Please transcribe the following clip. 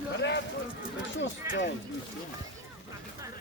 Що стало?